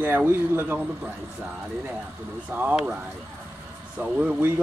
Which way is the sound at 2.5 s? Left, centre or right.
Right.